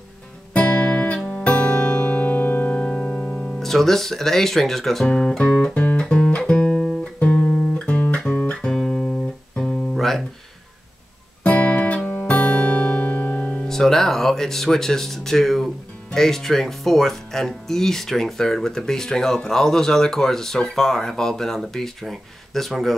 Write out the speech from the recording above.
So this, the A string just goes, right? So now it switches to A string fourth and E string third with the B string open. All those other chords so far have all been on the B string. This one goes.